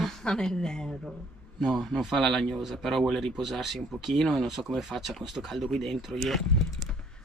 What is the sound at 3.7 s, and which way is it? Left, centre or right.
Speech, centre.